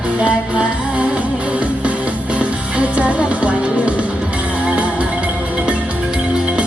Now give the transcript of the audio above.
ได้ไหม เธอจะรับไหวหรือเปล่า